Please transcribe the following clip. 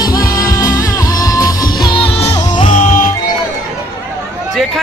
যেখানে।